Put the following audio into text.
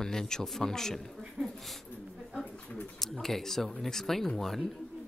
Exponential function. Okay, so in explain 1,